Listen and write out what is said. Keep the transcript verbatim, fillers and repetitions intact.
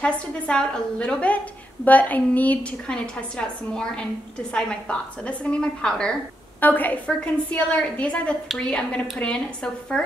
Tested this out a little bit, but I need to kind of test it out some more and decide my thoughts. So this is gonna be my powder. Okay, for concealer, these are the three I'm gonna put in. So first,